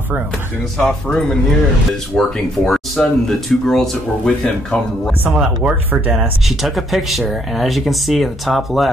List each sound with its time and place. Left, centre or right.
0.7 s speech: centre
5.9 s speech: right
6.1 s speech: centre